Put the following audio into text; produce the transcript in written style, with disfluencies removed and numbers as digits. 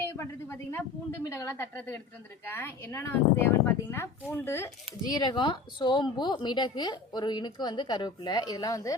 பண்ணுறதுக்கு பார்த்தீங்கன்னா பூண்டு மிளகெல்லாம் தட்டுறதுக்கு எடுத்துகிட்டு வந்திருக்கேன். என்னென்ன வந்து தேவைன்னு பார்த்தீங்கன்னா பூண்டு, ஜீரகம், சோம்பு, மிளகு, ஒரு இணுக்கு வந்து கருவேப்பிலை. இதெல்லாம் வந்து